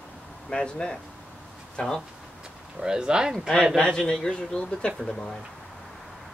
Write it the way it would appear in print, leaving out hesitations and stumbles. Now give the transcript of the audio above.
Imagine that. Tom? Whereas I'm kind of... I imagine that yours are a little bit different than mine.